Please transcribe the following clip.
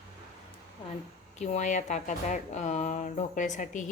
किंवा या ताकाचा ढोकळ्यासाठीही.